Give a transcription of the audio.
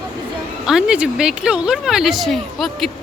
Anneciğim bekle, olur mu öyle şey? Bak git.